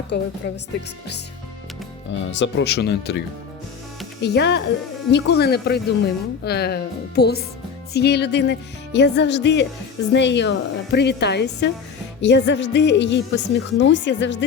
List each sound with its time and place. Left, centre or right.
0.1 s a woman's voice: left
2.3 s a woman's voice: left